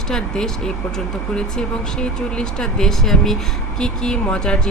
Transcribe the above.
দেশ এই পর্যন্ত ঘুরেছি এবং সেই 40টা দেশে আমি কি কি মজার।